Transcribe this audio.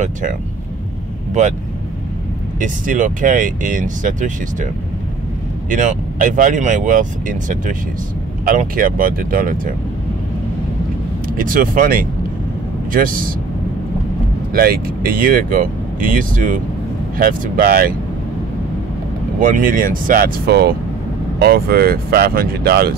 Term, but it's still okay in Satoshis term. You know, I value my wealth in Satoshis. I don't care about the dollar term. It's so funny. Just like a year ago, you used to have to buy 1 million sats for over $500.